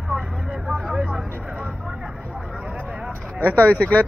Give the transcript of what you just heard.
Esta bicicleta.